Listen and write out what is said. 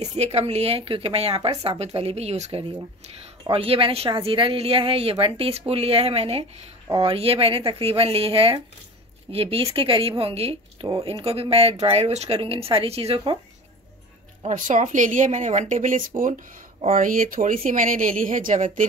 इसलिए कम लिए हैं क्योंकि मैं यहाँ पर साबुत वाली भी यूज़ कर रही हूँ। और ये मैंने शाहजीरा ले लिया है, ये 1 टीस्पून लिया है मैंने। और ये मैंने तकरीबन ली है, ये 20 के करीब होंगी। तो इनको भी मैं ड्राई रोस्ट करूँगी इन सारी चीज़ों को। और सौंफ ले लिया है मैंने 1 टेबल स्पून। और ये थोड़ी सी मैंने ले ली है जवत्री।